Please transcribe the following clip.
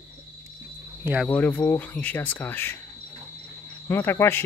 E agora eu vou encher as caixas. Uma tá quase.